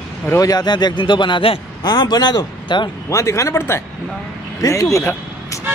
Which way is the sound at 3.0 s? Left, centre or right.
Left.